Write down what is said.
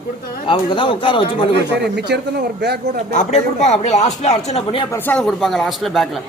அவங்க தான் உட்கார வச்சு பண்ணி கொடுப்பாங்க. சரி, மிச்ச இடத்துல ஒரு பேக்கோட அப்படியே கொடுப்பாங்க. அப்படியே லாஸ்ட்ல அர்ச்சனை பண்ணி பிரசாதம் கொடுப்பாங்க லாஸ்ட்ல பேக்ல.